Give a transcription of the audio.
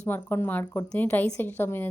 ಮಾಡ್ಕೊಂಡು ಮಾಡಿಕೊಡ್ತೀನಿ. Rice item.